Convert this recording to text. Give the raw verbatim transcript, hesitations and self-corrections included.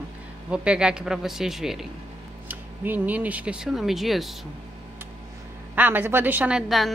Vou pegar aqui pra vocês verem. Menina, esqueci o nome disso. Ah, mas eu vou deixar na, na,